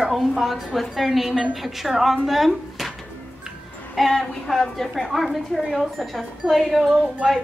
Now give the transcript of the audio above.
Own box with their name and picture on them. And we have different art materials such as Play-Doh, white.